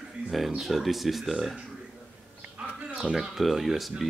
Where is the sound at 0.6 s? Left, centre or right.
Centre.